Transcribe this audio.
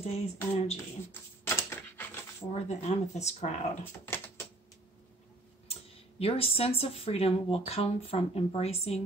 Today's energy for the Amethyst crowd. Your sense of freedom will come from embracing